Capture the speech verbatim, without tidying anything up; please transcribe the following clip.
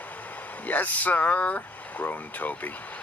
Yes, sir, groaned Toby.